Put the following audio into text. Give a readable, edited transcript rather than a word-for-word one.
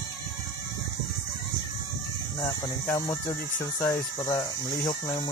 Na paningkamot yung exercise para malihok na.